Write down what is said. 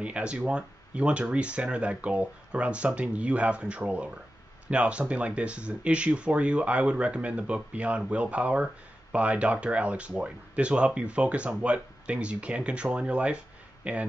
As you want. You want to recenter that goal around something you have control over. Now, if something like this is an issue for you, I would recommend the book Beyond Willpower by Dr. Alex Loyd. This will help you focus on what things you can control in your life and